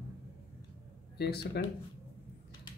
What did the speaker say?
एक सेकंड।